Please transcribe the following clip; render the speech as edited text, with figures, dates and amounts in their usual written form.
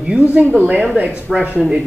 Using the lambda expression, it